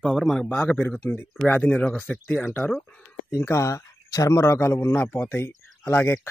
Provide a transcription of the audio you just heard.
Power మనకు బాగా పెరుగుతుంది. వ్యాధి నిరోధక శక్తి అంటారు. ఇంకా చర్మ రోగాలు ఉన్నా పోతాయి. అలాగే.